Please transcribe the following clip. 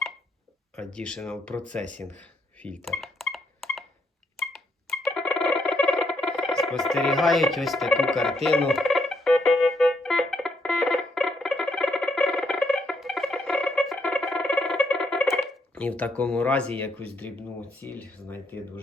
Additional Processing фільтр. Спостерігають ось таку картину. І в такому разі якусь дрібну ціль знайти дуже.